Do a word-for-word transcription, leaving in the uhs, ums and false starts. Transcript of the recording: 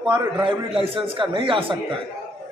पर ड्राइवरी लाइसेंस का नहीं आ सकता है।